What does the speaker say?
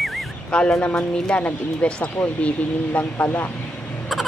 Kala naman nila nag-invest ako, hihingin lang pala.